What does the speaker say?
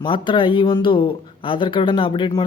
ಮಾತ್ರ ಈ ಒಂದು ಆಧಾರ್ ಕಾರ್ಡನ್ನು ಅಪ್ಡೇಟ್.